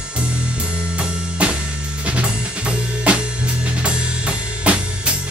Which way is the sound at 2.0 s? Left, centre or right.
Right.